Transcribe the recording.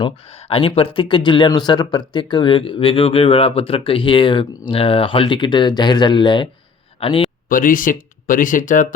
आणि प्रत्येक जिल्ह्यानुसार प्रत्येक वेगवेगळे वेळापत्रक हे हॉल तिकीट जाहीर झालेले आहे. आणि परीक्षेच्या.